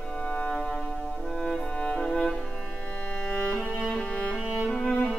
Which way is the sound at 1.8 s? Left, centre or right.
Centre.